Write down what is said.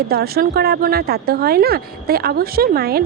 দর্শন করাবো না তা তো হয় না, তাই অবশ্যই মায়ের।